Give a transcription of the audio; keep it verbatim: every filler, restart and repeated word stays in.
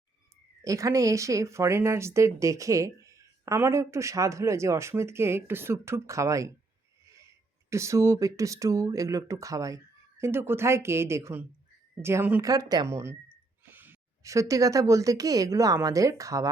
এখানে এসে ফরেনার্সদের দেখে আমারও একটু স্বাদ হলো যে অস্মিতকে একটু স্যুপ টুপ খাওয়াই, একটু স্যুপ, একটু স্টু, এগুলো একটু খাওয়াই। কিন্তু কোথায় কে, দেখুন যেমনকার তেমন। সত্যি কথা বলতে কি, এগুলো আমাদের খাওয়া।